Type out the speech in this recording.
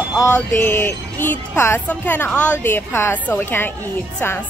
All day eat pass, some kind of all day pass, so we can eat and